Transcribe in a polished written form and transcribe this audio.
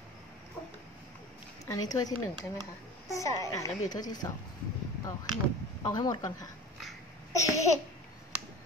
อันนี้ถ้วยที่หนึ่งใช่ไหมคะ ใช่ อ่ะแล้วบีบถ้วยที่สองออกให้หมด ออกให้หมดก่อนค่ะ